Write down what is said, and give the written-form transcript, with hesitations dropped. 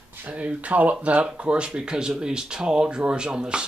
And you call it that, of course, because of these tall drawers on the